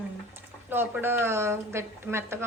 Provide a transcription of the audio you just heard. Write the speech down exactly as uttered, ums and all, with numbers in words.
లోపల గట్టి మెత్తగా.